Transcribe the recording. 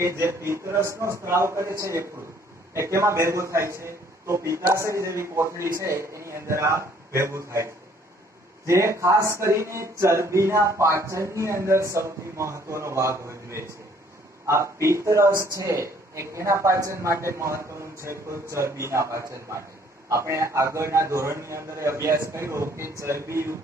જે પિત્તરસનો સ્ત્રાવ કરે છે યકૃત, એ કેમાં ભેગો થાય છે? તો પિત્તાશય જેવી કોથળી છે એની અંદર આ ભેગું થાય છે, જે ખાસ કરીને ચરબીના પાચનની અંદર સૌથી મહત્વનો ભાગ ભજવે છે. આ પિત્તરસ છે એ કેના પાચન માટે મહત્વનું છે? તો ચરબીના પાચન માટે. આપણે આગળના ધોરણની અંદર અભ્યાસ કર્યો કે ચરબી.